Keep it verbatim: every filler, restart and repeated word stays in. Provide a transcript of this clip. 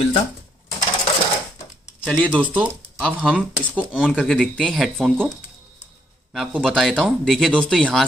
मिलता। चलिए दोस्तों, अब हम इसको ऑन करके देखते हैं हेडफोन को। मैं आपको बता देता हूँ। देखिए दोस्तों, यहाँ।